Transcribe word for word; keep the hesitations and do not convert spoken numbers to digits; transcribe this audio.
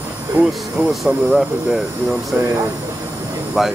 Who was who was some of the rappers that, you know what I'm saying, like,